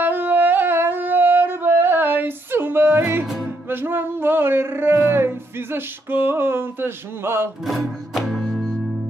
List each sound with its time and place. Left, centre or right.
0.0 s singing: right
3.6 s music: right
7.6 s music: centre